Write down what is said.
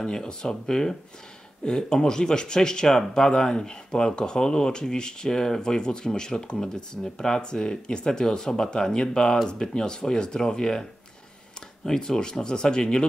Osoby o możliwość przejścia badań po alkoholu, oczywiście w Wojewódzkim Ośrodku Medycyny Pracy. Niestety osoba ta nie dba zbytnio o swoje zdrowie. No i cóż, no w zasadzie nie lubi.